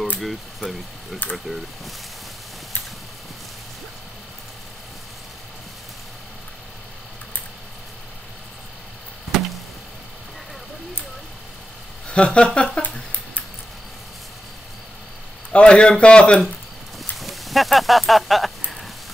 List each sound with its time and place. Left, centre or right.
0.2 s speech: centre
9.3 s chop: centre
12.1 s speech: left
15.5 s speech: left
17.2 s a sound: centre